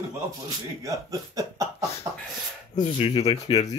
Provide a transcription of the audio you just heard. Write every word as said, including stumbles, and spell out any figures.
Kurwa, pożygany. Rzeczywiście tak śmierdzi.